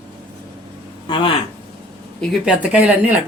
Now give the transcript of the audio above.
అమ్మా ఇవి పెద్ద కాయలన్నీ ఇలా.